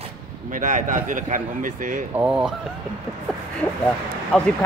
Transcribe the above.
ไม่ได้ถ้าเอาทีละคันผมไม่ซื้อ อ๋อ เอา 10